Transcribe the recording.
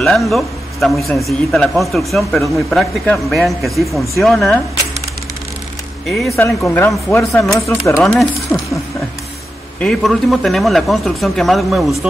Volando. Está muy sencillita la construcción, pero es muy práctica. Vean que sí funciona. Y salen con gran fuerza nuestros terrones. Y por último tenemos la construcción que más me gustó.